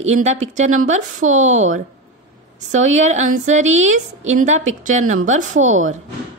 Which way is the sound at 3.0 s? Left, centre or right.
Right.